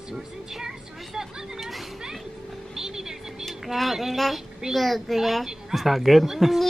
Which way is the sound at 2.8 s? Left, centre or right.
Centre.